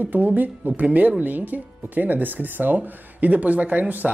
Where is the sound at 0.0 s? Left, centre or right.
Right.